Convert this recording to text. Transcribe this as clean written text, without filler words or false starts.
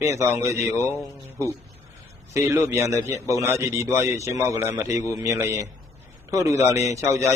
ပင့်ဆောင်ခဲ့ချေဦးဟု စေလွှတ်ပြန်သဖြင့် ပုဏ္ဏားကြီးသည် သွား၍ ရှင်မောဂ္ဂလန်မထေရ်ကို မြင်လျှင် ထို့တူသာလျှင် ခြောက်ကြား